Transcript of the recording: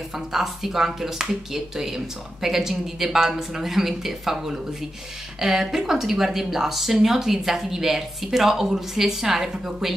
È fantastico anche lo specchietto e insomma, i packaging di The Balm sono veramente favolosi. Per quanto riguarda i blush, ne ho utilizzati diversi, però ho voluto selezionare proprio quelli.